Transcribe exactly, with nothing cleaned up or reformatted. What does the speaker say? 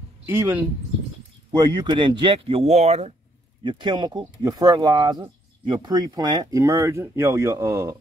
Even where you could inject your water, your chemical, your fertilizer, your pre-plant, emergent, you know, your uh,